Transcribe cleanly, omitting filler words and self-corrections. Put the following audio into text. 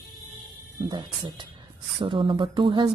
That's it. So row number 2 has